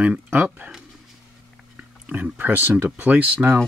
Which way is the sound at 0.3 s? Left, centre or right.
Right.